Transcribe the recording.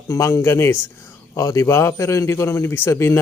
Manganese. O, di ba? Pero hindi ko naman ibig sabihin na